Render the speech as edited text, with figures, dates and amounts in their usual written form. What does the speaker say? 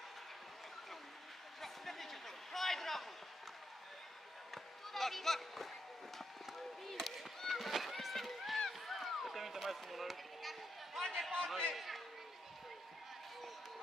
Hai, dracu! Câte minute mai sunt, Monaru? Hai departe!